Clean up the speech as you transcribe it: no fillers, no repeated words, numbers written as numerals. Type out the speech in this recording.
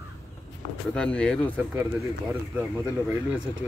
ಪ್ರಧಾನಿ ನೆಹರು ಸರ್ಕಾರದಲ್ಲಿ ಭಾರತದ ಮೊದಲ ರೈಲ್ವೆ ಸಚಿವ.